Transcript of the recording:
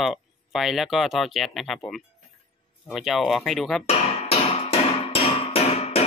ไฟแล้วก็ท่อแก๊สนะครับผม เราจะเอาออกให้ดูครับ